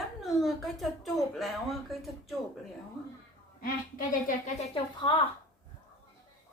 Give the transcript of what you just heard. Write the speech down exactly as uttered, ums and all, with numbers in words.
บนึงอะใกล้จะจบแล้วอะใกล้จะจบแล้วอะ อ่ะก็จะจบก็จะจบพอ